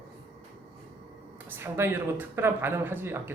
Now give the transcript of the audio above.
상당히 여러분 특별한 반응을 하지 않겠습니까?